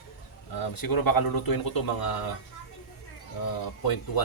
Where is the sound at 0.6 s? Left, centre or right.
Left.